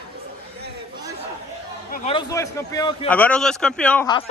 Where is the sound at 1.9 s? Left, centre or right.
Centre.